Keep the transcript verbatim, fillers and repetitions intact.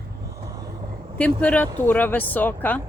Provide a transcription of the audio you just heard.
Температура висока.